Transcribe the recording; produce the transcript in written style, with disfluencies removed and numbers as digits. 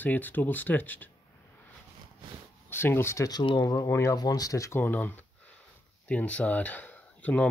See, it's double stitched. Single stitch will only have one stitch going on the inside. You can